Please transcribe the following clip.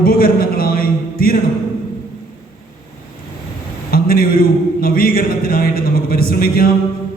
ഉപകരണങ്ങളായി തീരണം. അങ്ങനെ ഒരു നവീകരണത്തിനായിട്ട് നമുക്ക് പരിശ്രമിക്കാം.